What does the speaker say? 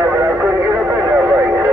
But I couldn't get up in there, buddy.